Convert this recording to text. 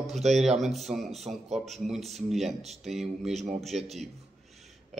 Opus Dei realmente são corpos muito semelhantes, têm o mesmo objetivo.